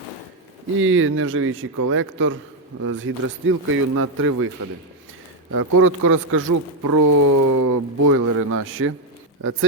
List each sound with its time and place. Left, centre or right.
0.8 s a man's voice: right
5.8 s a man's voice: right
6.5 s speech: right
8.1 s a man's voice: right